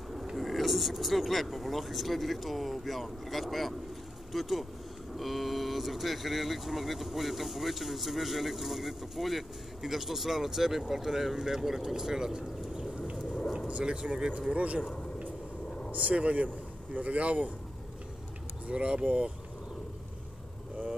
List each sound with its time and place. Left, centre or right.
0.4 s speech: centre; by 12.8 s right
13.8 s speech: centre
14.5 s speech: right
15.9 s speech: right
18.7 s speech: right